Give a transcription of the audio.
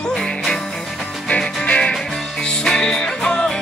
Sweet home.